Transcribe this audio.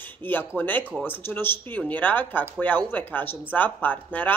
I ako neko slučajno špijunira, kako ja uvek kažem za partnera,